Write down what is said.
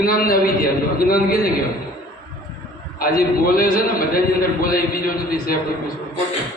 અજ્ઞાન ને અવિદ્યા. તો અજ્ઞાન કેને કહેવાય? આજે બોલે છે ને, બધાની અંદર બોલે એ બીજો નથી, છે પરમેશ્વર પોતે.